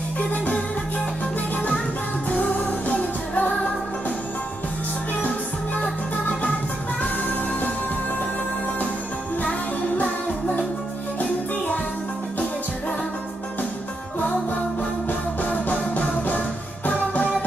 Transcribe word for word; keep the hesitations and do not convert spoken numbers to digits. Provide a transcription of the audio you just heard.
그댄 그렇게 내게 남겨둔 인형처럼 쉽게 웃으며 떠나가지마. 나의 마음은 인디안 인형처럼. 워워워워워워워.